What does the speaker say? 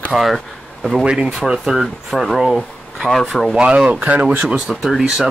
Car. I've been waiting for a third front row car for a while. I kind of wish it was the 37.